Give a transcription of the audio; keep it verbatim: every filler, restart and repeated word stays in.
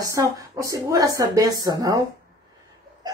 Não segura essa benção, não.